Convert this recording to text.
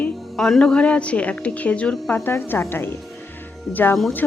অন্য ঘরে আছে একটি খেজুর পাতার চাটাই, যা মুছা।